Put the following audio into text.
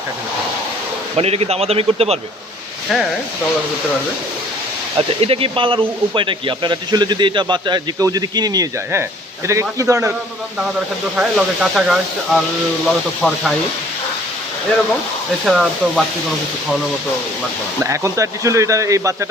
মানে এটা কি দামাদামি করতে পারবে? হ্যাঁ, দামাদামি করতে পারবে। আচ্ছা, এটা কি পালার উপায়টা কি? আপনারা আসলে যদি এটা বাচ্চা যে কেউ যদি কিনে নিয়ে যায়, হ্যাঁ, এটাকে কি ধরনের দানাদার খাদ্য খায়, লগে কাঁচা ঘাস আর লগে তো খড় খাই এরকম। এছাড়া তো বাড়তি কোনো কিছু খাওয়ানোর মতো লাগবে না। না, এখন তো অ্যাটলিস্ট এটা এই বাচ্চাটা।